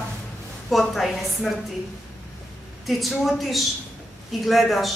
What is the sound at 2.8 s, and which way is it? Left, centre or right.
A woman's voice, centre.